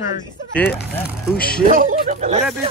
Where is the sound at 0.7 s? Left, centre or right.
Centre.